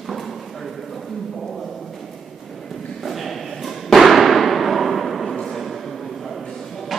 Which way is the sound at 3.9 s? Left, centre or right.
Centre.